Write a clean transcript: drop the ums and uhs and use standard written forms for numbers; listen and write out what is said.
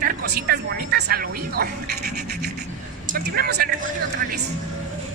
Cositas bonitas al oído. Continuemos el recorrido otra vez.